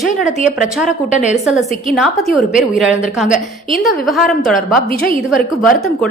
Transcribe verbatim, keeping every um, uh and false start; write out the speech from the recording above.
விஜய் நடத்திய பிரச்சார கூட்ட நெரிசல்ல சிக்கி நாற்பத்தி ஒரு பேர் உயிரிழந்திருக்காங்க. இந்த விவகாரம் தொடர்பா விஜய் இதுவரைக்கும் வருத்தம் கூட.